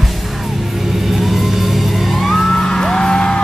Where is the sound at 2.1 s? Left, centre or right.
Centre.